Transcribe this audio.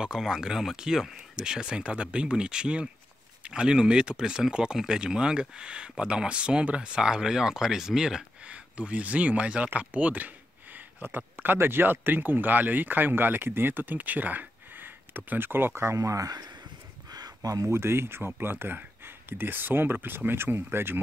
Colocar uma grama aqui, ó. Deixar essa entrada bem bonitinha. Ali no meio tô pensando em colocar um pé de manga para dar uma sombra. Essa árvore aí é uma quaresmeira do vizinho, mas ela tá podre. Ela tá, cada dia ela trinca um galho aí, cai um galho aqui dentro, eu tenho que tirar. Tô precisando de colocar uma muda aí de uma planta que dê sombra, principalmente um pé de manga.